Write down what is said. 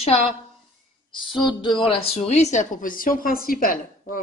Chat saute devant la souris, c'est la proposition principale.